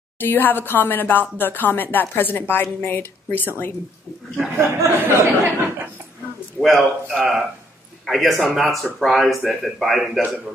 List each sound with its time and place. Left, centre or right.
0.2 s speech: left
4.6 s speech: right
6.6 s speech: centre